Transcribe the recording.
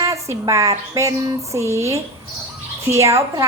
50 บาทเป็นสี เขียวไพ